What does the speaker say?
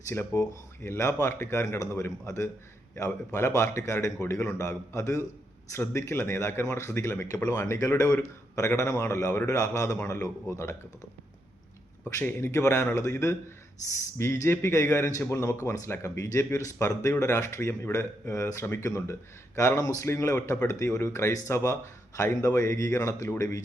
ചിലപ്പോൾ എല്ലാ പാർട്ടിക്കാരും കടന്നു വരും. അത് പല പാർട്ടിക്കാരുടെയും കൊടികളുണ്ടാകും. അത് ശ്രദ്ധിക്കില്ല, നേതാക്കന്മാർ ശ്രദ്ധിക്കില്ല. മിക്കപ്പോഴും അണികളുടെ ഒരു പ്രകടനമാണല്ലോ, അവരുടെ ഒരു ആഹ്ലാദമാണല്ലോ നടക്കുന്നത്. പക്ഷേ എനിക്ക് പറയാനുള്ളത്, ഇത് BJP കൈകാര്യം ചെയ്യുമ്പോൾ നമുക്ക് മനസ്സിലാക്കാം, BJP ഒരു സ്പർദ്ധയുടെ രാഷ്ട്രീയം ഇവിടെ ശ്രമിക്കുന്നുണ്ട്. കാരണം മുസ്ലിങ്ങളെ ഒറ്റപ്പെടുത്തി ഒരു ക്രൈസ്തവ ഹൈന്ദവ ഏകീകരണത്തിലൂടെ.